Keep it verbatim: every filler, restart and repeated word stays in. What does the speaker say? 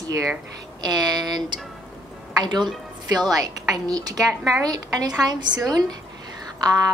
Year, and I don't feel like I need to get married anytime soon. Um,